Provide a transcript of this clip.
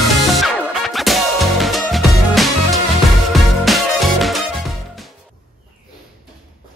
(no speech)